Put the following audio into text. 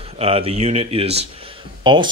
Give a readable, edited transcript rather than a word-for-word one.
The unit is also